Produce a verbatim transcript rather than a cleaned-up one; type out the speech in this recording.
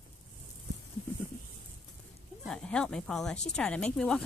Help me, Paula. She's trying to make me walk.